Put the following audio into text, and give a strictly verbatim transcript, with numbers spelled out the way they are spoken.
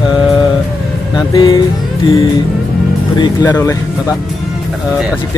Eh, nanti diberi gelar oleh Bapak eh, Presiden.